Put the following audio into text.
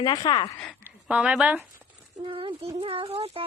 นะคะ บอกไหมเบิ้ง น้องจินเขา